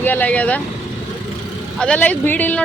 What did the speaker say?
ಆಗ್ಯದ. ಅದೆಲ್ಲ ಇದು ಭೀಡ್ ಇಲ್ಲ.